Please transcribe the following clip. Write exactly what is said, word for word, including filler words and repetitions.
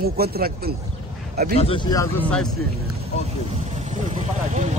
Mu contract ɗin. Abi? Kasan shi ya zo sightseeing ne. Okay. Mun fara gini.